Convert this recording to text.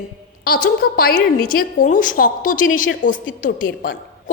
আচমকা পায়ের নিচে কোনো শক্ত জিনিসের অস্তিত্ব টের পান।